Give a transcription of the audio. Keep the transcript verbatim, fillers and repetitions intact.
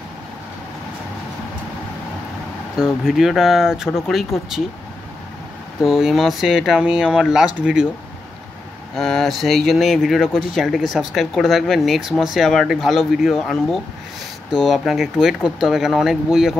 তো ভিডিওটা ছোট করেই করছি। তো এই মাসে এটা আমি আমার লাস্ট ভিডিও, সেই জন্যই এই ভিডিওটা করছি। চ্যানেলটিকে সাবস্ক্রাইব করে থাকবেন। নেক্সট মাসে আবার একটি ভালো ভিডিও আনবো, তো আপনাকে একটু ওয়েট করতে হবে, কেন অনেক বই এখন।